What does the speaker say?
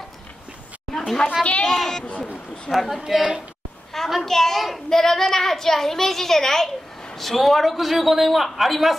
発見。発見。発見。078は姫路じゃない。昭和65年はあります。